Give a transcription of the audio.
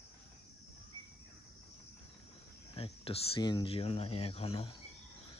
একটা সিএনজিও নাই এখনো।